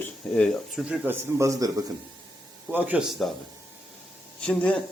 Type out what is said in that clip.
Sülfürik asidin bazıdır bakın. Bu akü asit abi. Şimdi.